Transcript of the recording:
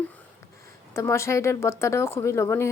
তো মশারি ডাল ভর্তাটাও খুবই লোভনীয়।